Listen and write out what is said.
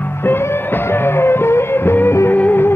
(no speech)